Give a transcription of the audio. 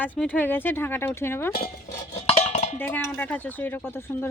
5 minute হয়ে গেছে, ঢাকাটা উঠিয়ে নেবো। দেখেন আমার ডাঁটা চচ্চড়িটা কত সুন্দর।